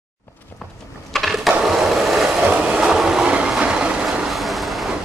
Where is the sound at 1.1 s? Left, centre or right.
Centre.